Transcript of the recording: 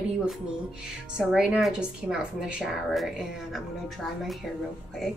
With me. So right now I just came out from the shower and I'm gonna dry my hair real quick.